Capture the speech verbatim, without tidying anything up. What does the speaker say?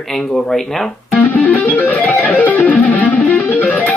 Angle right now.